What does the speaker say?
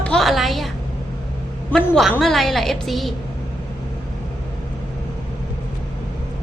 เพราะอะไรอ่ะ มันหวังอะไรล่ะ FC